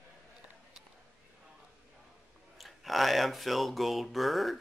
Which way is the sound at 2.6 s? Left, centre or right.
Centre.